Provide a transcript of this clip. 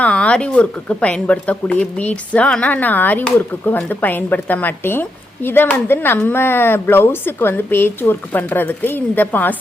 ஆரி ஒர்க்குக்கு பயன்படுத்தக்கூடிய பீட்ஸு. ஆனால் நான் ஆரி ஒர்க்குக்கு வந்து பயன்படுத்த மாட்டேன். இதை வந்து நம்ம ப்ளவுஸுக்கு வந்து பேட்ச் ஒர்க் பண்ணுறதுக்கு இந்த பாசி.